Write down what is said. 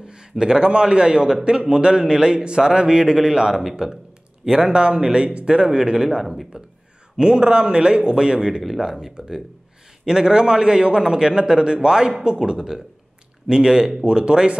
இந்த கிரகமாலிகா யோகத்தில் முதல் நிலை சர வீடுகளில் ஆரம்பிப்பது, இரண்டாம் நிலை ஸ்திர வீடுகளில் ஆரம்பிப்பது, மூன்றாம் நிலை உபய வீடுகளில் ஆரம்பிப்பது. இந்த கிரகமாலிகா யோகம் நமக்கு என்ன தருது? வாய்ப்பு கொடுக்குது. நீங்கள் ஒரு துறை